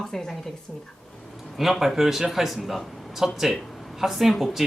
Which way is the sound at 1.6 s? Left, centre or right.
Centre.